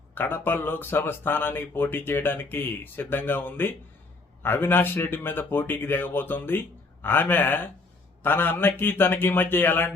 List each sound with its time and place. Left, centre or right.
0.1 s speech: left